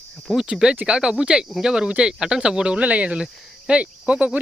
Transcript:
பூச்சி பேச்சு காக்கா பூச்சை இங்கே வர பூச்சை அட்டன்ஸை போடு உள்ள இல்லையா சொல்லு. ஏய் கோகோ.